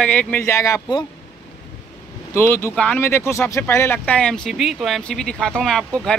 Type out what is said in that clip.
एक मिल जाएगा आपको। तो दुकान में देखो सबसे पहले लगता है MCB, तो MCB दिखाता हूँ मैं आपको। घर।